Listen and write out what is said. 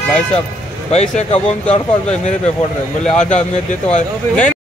भाई साहब पैसे का बम तो अरफात भाई मेरे पे फोड़ रहे हैं, बोले आधा मैं देता हूँ। नहीं।